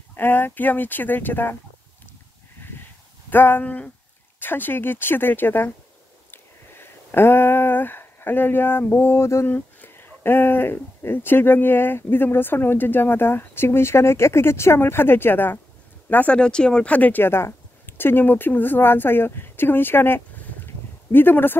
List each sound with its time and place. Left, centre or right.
0.1 s speech: left
2.6 s crow: left
3.3 s speech: left
9.5 s speech: left
16.3 s speech: centre
17.3 s speech: left